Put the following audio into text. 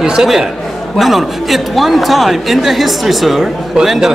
You said that. No. At one time in the history, sir, when the